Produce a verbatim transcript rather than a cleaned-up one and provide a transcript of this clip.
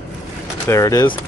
There it is.